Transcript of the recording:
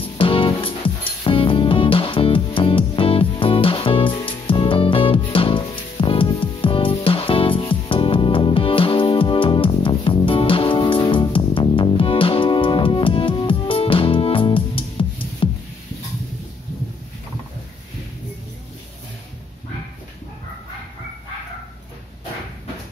(no speech)